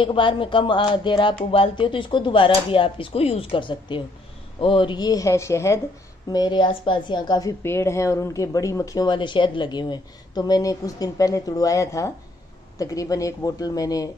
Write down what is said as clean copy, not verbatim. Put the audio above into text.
एक बार में कम देर आप उबालते हो तो इसको दोबारा भी आप इसको यूज़ कर सकते हो। और ये है शहद। मेरे आसपास यहाँ काफ़ी पेड़ हैं और उनके बड़ी मक्खियों वाले शहद लगे हुए हैं, तो मैंने कुछ दिन पहले तुड़वाया था, तकरीबन एक बोतल मैंने।